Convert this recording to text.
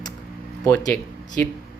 โปรเจกต์คิด